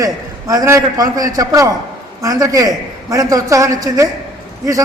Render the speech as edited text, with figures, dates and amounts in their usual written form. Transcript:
మా అధినాయకుడు పవన్ కళ్యాణ్ చెప్పడం మనందరికీ మరింత ఉత్సాహాన్ని ఇచ్చింది. ఈ.